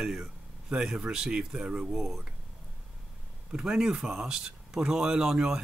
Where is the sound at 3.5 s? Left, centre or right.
Centre.